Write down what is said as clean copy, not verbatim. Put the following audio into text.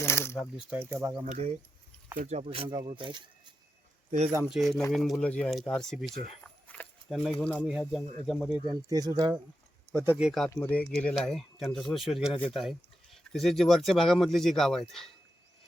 जंगल भाग दिसतो आहे, त्या भागामध्ये सर्च ऑपरेशन राबवत आहेत. तसेच आमचे नवीन मुलं जे आहेत RCBचे, त्यांना घेऊन आम्ही ह्या याच्यामध्ये ते सुद्धा पथक एक आतमध्ये गेलेलं आहे, त्यांचासुद्धा शोध घेण्यात येत आहे. तसेच जे वरच्या भागामधले जे गाव आहेत.